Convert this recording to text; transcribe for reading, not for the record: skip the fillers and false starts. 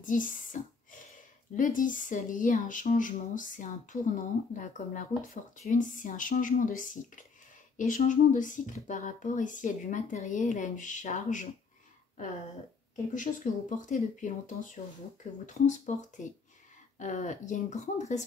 10. Le 10 lié à un changement, c'est un tournant, là comme la roue de fortune, c'est un changement de cycle. Et changement de cycle par rapport ici à du matériel, à une charge, quelque chose que vous portez depuis longtemps sur vous, que vous transportez. Il y a une grande